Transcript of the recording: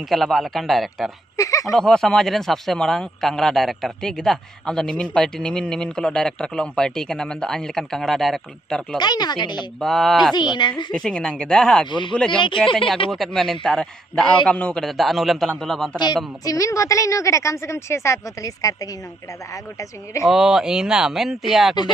Inka laba lekan director. Ondo Ho samaj ren sabse marang kangra director, thik geda? Am do nimin paiti, nimin nimin kolo director kolo paiti kana mendo añ lekan kangra director kolo tising bas. Tising enang geda, gulgule jom kete agu ket me nentare. Da kam nu keda, da nu lem talang dola bantare. Chimin botol nu keda, kam se kam 6-7 botol iskar tegi nu keda, da gota singi re. O, ina mentia kunde.